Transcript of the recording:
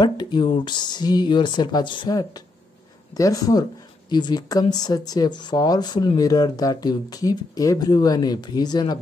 But you would see yourself as fat. Therefore, you become such a powerful mirror that you give everyone a vision of.